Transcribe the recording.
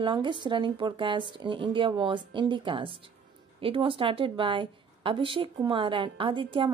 Longest running podcast in India was Indicast. It was started by Abhishek Kumar and Aditya